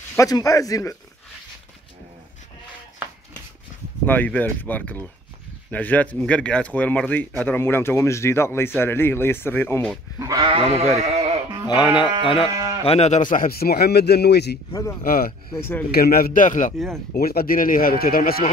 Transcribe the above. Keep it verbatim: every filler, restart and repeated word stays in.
بقات مبقى زين. الله يبارك تبارك الله. نعجات مقرقعات خويا المرضي، هذا راه مولاهم تا هو من جديدة، الله يسهل عليه، الله ييسر ليه الأمور، اللهم بارك. أنا أنا أنا هذا راه صاحب السي محمد النويتي. هذا آه كان معاه في الداخلة، هو اللي قدينا ليه هذا، تيهضر مع السي.